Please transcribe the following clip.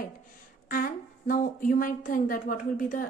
And now you might think that what will be the